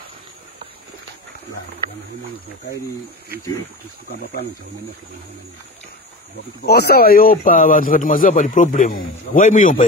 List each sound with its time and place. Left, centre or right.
6.6 s a man's voice: left